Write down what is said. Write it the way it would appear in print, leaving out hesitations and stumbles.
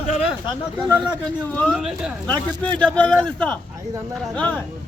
సన్నతులలాగా నువ్వు నాకు ఇప్పి 70,000 ఇస్తా.